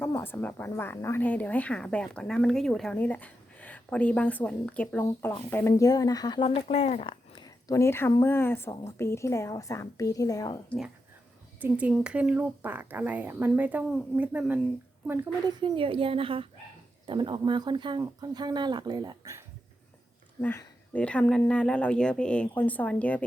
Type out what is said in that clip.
ก็เหมาะสำหรับหวานๆเนาะเดี๋ยวให้หาแบบก่อนนะ มันก็อยู่แถวนี้แหละ พอดีบางส่วนเก็บลงกล่องไปมันเยอะนะคะล็อตแรกๆอะ่ะ ตัวนี้ทำเมื่อ2 ปีที่แล้ว3 ปีที่แล้วเนี่ย จริงๆขึ้นรูปปากอะไรอ่ะมันไม่ต้องมันก็ไม่ได้ขึ้นเยอะแยะนะคะ แต่มันออกมาค่อนข้างน่ารักเลยแหละ นะหรือทำนานๆแล้วเราเยอะไปเอง คนสอนเยอะไป